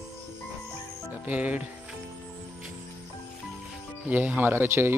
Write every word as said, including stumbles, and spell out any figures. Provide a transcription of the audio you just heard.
का पेड़। यह है हमारा कचई।